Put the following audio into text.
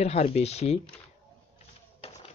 হার বেশি।